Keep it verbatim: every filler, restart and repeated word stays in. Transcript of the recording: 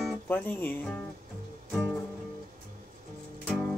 Paningin.